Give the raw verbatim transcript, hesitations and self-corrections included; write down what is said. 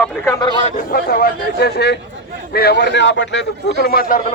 Public అందరూ కూడా disperse అవ్వాలి దయచేసి. మీ ఎవరిని ఆపట్లేదు, బూతులు మాట్లాడుతున్నారు.